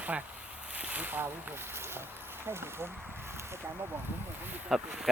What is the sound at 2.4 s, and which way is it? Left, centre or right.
Speech, right.